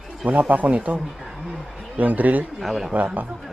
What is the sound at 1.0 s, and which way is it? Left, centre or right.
Speech, centre.